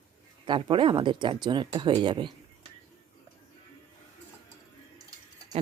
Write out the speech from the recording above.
তারপরে আমাদের চারজনেরটা হয়ে যাবে।